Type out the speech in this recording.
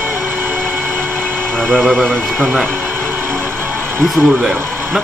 やばいやばいやばい、時間ない。いつゴールだよ。